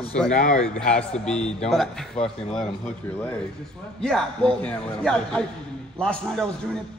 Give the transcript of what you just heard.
So now it has to be don't fucking let them hook your leg. Yeah, well, you can't let them hook it. Last night I was doing it.